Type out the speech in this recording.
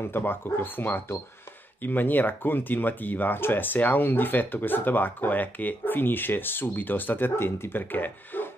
Un tabacco che ho fumato in maniera continuativa, cioè se ha un difetto questo tabacco è che finisce subito, state attenti perché